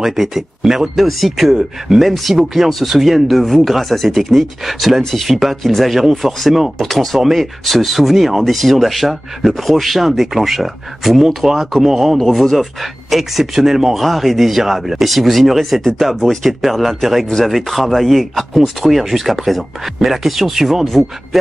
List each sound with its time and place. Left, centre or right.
0.0 s speech: centre
12.2 s speech: centre
20.8 s speech: centre